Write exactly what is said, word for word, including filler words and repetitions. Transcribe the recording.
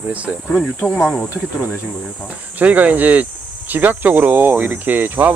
했어요. 그런 유통망을 어떻게 뚫어내신 거예요, 다? 저희가 이제 집약적으로 이렇게 조합.